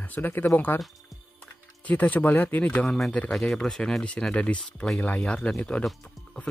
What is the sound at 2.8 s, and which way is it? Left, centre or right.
Speech, centre.